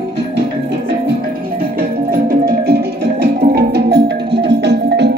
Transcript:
(no speech)